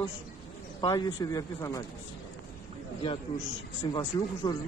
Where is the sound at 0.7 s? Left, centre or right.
Centre.